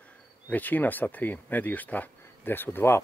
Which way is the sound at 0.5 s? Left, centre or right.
Left.